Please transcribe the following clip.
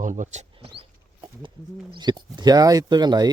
बघ, ह्या इथं का नाही.